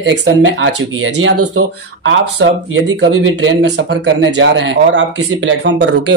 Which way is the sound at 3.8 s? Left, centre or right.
Right.